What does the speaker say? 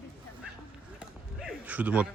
শুধুমাত্র।